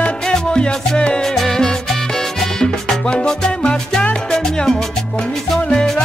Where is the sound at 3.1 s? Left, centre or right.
Left.